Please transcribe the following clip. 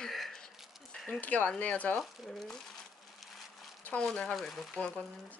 인기가 많네요, 저. 청혼을 하루에 몇 번을 받는지.